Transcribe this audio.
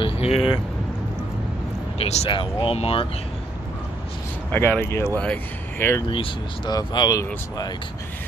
Here, just at Walmart. I gotta get like hair grease and stuff. I was just like,